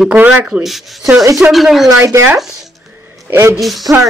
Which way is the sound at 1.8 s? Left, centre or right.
Right.